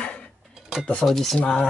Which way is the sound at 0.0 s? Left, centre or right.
Left.